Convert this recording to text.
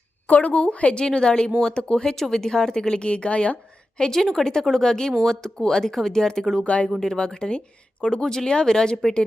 ಕೊಡಗು ಹೆಜ್ಜೇನು ದಾಳಿ, 30ಕ್ಕೂ ಹೆಚ್ಚು ವಿದ್ಯಾರ್ಥಿಗಳಿಗೆ ಗಾಯ. ಹೆಜ್ಜೇನು ಕಡಿತಕ್ಕೊಳಗಾಗಿ 30ಕ್ಕೂ ಅಧಿಕ ವಿದ್ಯಾರ್ಥಿಗಳು ಗಾಯಗೊಂಡಿರುವ ಘಟನೆ ಕೊಡಗು ಜಿಲ್ಲೆಯ ವಿರಾಜಪೇಟೆ.